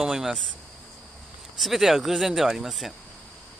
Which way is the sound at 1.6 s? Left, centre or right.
Centre.